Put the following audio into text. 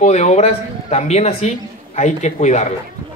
De obras, también así hay que cuidarla.